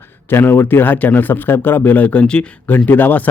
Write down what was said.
चॅनलवरती राहा, channel subscribe करा, बेल आयकॉनची घंटी दाबा.